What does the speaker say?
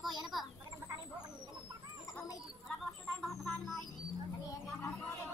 Po, yan na po. Magandang basa na yung buhok. Wala pa kasi tayong basahan ng maayos eh.